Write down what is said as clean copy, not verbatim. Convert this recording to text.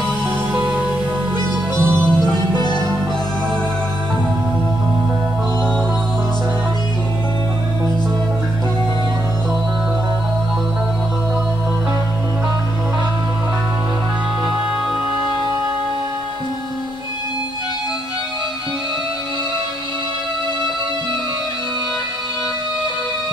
(no speech)